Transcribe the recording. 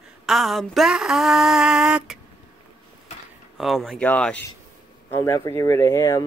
I'm back! Oh my gosh. I'll never get rid of him.